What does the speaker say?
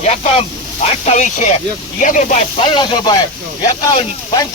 51, 2800, 1 रुपये, 50 रुपये, 51.